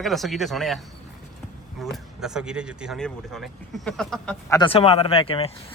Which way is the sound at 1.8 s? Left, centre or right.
Centre.